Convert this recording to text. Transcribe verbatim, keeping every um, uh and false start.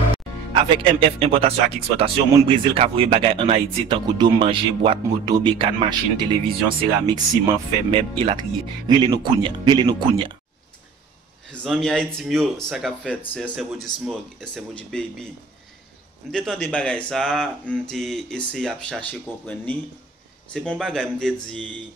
Avèk M F Enpòtasyon ak Ekspòtasyon, moun Brezil ka voye bagay an Ayiti tankou doum, manje, bwat, moto, bekàn, machin, televizyon, seramik, siman, fè, mèb, elatriye. Rele nou kounya. Rele nou kounya. Zanmi Ayiti m yo, sa k ap fèt, se S M O G Smog, S M O G Baby. M te tande bagay sa, m te eseye ap chache konprann ni. Se pa yon bagay m te di.